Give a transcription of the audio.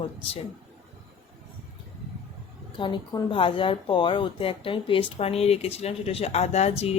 হচ্ছে। খানিকক্ষণ ভাজার পর ওতে একটা আমি পেস্ট বানিয়ে রেখেছিলাম, সেটা হচ্ছে আদা, জিরে।